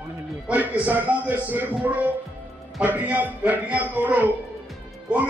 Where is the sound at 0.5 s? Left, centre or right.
Right.